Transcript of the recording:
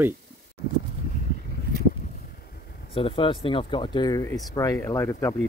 So the first thing I've got to do is spray a load of